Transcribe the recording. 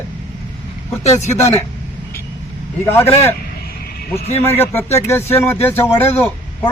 ಕೃತ್ಯ ಎಸಗಿದ್ದಾನೆ. ಈಗಾಗಲೇ ಮುಸ್ಲಿಮರಿಗೆ ಪ್ರತ್ಯೇಕ ದೇಶ ಎನ್ನುವ ದೇಶ ಒಡೆದು.